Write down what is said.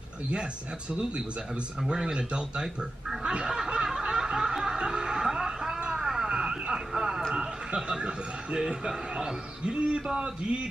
Yes, absolutely. I'm wearing an adult diaper. 예. 아, 1박 2일.